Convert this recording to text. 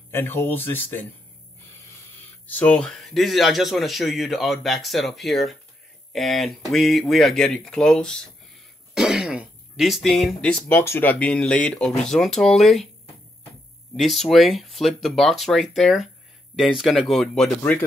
and holds this thing. So this is, I just want to show you the Outback setup here, and we are getting close. This thing, this box would have been laid horizontally this way. Flip the box right there, then it's gonna go, but the brick